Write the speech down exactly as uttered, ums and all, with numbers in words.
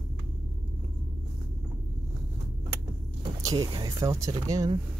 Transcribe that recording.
Okay, I felt it again.